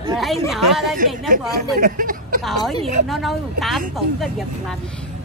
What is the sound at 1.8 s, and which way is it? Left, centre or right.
Speech, right.